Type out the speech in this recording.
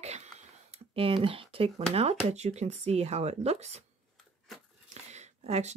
And take one out that you can see how it looks. I actually